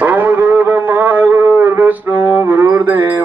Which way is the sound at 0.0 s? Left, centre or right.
Right.